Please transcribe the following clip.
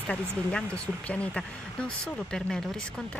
Sta risvegliando sul pianeta, non solo per me, l'ho riscontrato.